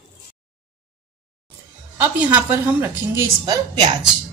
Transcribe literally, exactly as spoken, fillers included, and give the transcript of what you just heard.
अब यहाँ पर हम रखेंगे इस पर प्याज।